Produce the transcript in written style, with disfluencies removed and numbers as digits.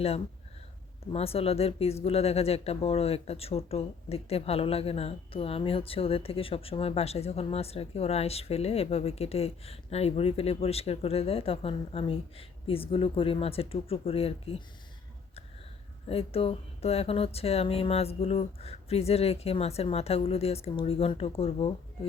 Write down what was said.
নিলাম। মাছওয়ালাদের পিসগুলো দেখা যায় একটা বড় একটা ছোট, দেখতে ভালো লাগে না। তো আমি হচ্ছে ওদের থেকে সবসময় বাসায় যখন মাছ রাখি, ওরা আইস ফেলে এভাবে কেটে নাড়ি ভুড়ি ফেলে পরিষ্কার করে দেয়, তখন আমি পিসগুলো করি, মাছের টুকরো করি আর কি। এই তো। তো এখন হচ্ছে আমি মাছগুলো ফ্রিজে রেখে মাছের মাথাগুলো দিয়ে আজকে মুড়িঘণ্ট করব। তো।